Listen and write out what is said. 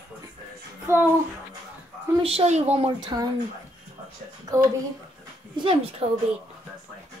So, let me show you one more time. Kobe. His name is Kobe.